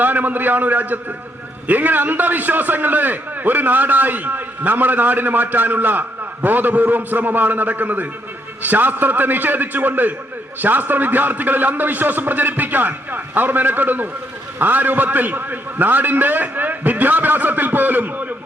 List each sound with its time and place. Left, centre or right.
0.0 s a man's voice: right